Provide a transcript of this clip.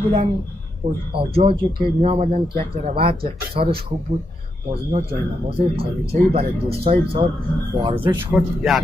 بودن آجاجی که می آمدن که یک ذره وقت اقتصادش خوب بود، باز اینا جای نماز قالیچه‌ای برای دوستای بسیار با ارزش خود.